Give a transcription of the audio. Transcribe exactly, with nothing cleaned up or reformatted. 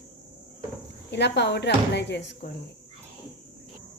ఇలా powder apply చేసుకోండి.